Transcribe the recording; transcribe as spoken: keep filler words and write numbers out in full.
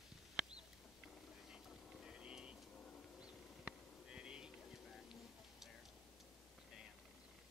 Steady, steady, steady. Get back there. Stand.